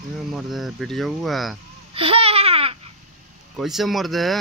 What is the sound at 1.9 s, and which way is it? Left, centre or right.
Babbling, centre.